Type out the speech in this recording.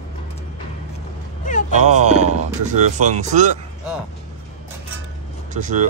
哦，这是粉丝，这是。